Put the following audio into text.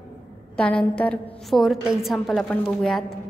त्यानंतर fourth example आपण बघूयात.